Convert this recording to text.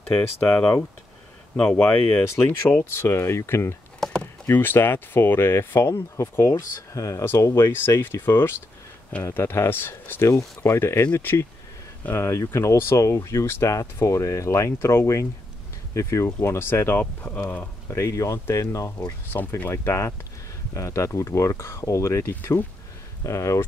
Test that out. Now, why slingshots? You can use that for fun, of course. As always, safety first. That has still quite an energy. You can also use that for line throwing if you want to set up a radio antenna or something like that. That would work already too. Or